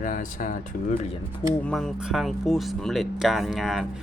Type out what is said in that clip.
ราชาถือเหรียญผู้มั่งคั่งผู้สำเร็จการงาน